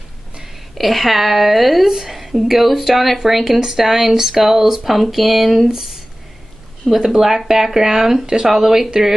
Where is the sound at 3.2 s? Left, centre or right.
Centre.